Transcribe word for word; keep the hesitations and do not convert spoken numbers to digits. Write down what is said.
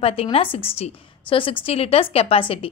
பார்த்தீங்கன்னா sixty. So sixty litres capacity.